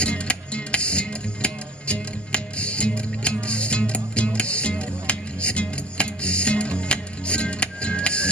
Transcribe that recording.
(no speech)